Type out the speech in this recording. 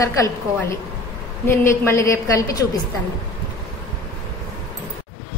కలుపుకోవాలి. నేను మీకు మళ్ళీ రేపు కలిపి చూపిస్తాను.